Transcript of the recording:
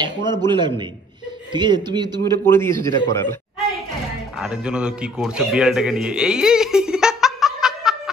এখন আর বলে লাভ নেই, ঠিক আছে? তুমি তুমি এটা করে দিয়েছো যেটা করার। আরেকজন তো কি করছে বিড়ালটাকে নিয়ে, এই।